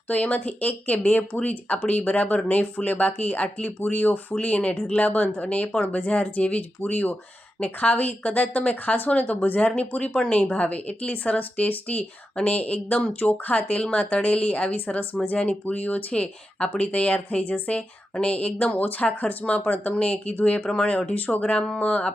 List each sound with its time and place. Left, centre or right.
0.1 s speech: left